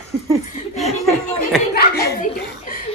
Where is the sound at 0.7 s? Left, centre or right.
Centre.